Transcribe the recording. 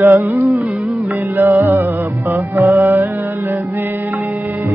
ලං වෙලා පහළ වෙලේ.